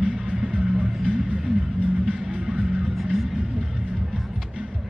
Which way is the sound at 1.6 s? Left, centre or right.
Right.